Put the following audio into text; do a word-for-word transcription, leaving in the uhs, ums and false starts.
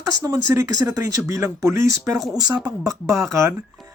Malakas naman si Rick kasi na-train siya bilang police, pero kung usapang bakbakan,